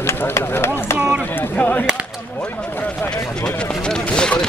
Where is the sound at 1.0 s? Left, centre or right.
Centre.